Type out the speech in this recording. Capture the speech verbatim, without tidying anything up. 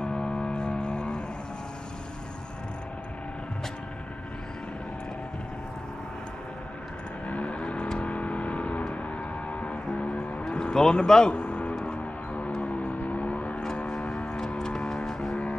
He's pulling the boat.